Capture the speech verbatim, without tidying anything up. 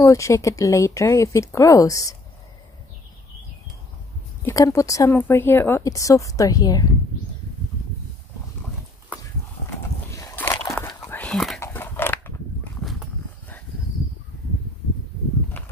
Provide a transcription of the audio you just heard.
We'll check it later if it grows. You can put some over here. Oh, it's softer here. Over here.